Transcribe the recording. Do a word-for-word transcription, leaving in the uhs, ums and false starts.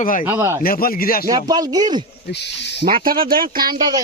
ভাই। হ্যাঁ ভাই। নেপাল গিরে আসলাম। নেপাল গির, মাথাটা দেখেন, কানটা দেখেন।